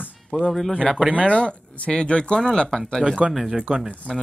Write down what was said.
¿Puedo abrir los Mira, Joy-Cones? Primero, sí, Joy-Con o la pantalla. Joy-Cones, Joy-Cones. Bueno,